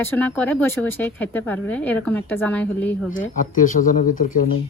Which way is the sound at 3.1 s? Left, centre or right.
Left.